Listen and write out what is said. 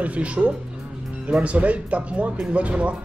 Il fait chaud, et ben le soleil tape moins qu'une voiture noire.